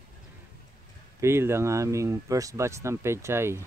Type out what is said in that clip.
Failed ang aming first batch ng pechay.